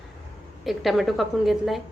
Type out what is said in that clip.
एक टोमॅटो कापून घेतला आहे.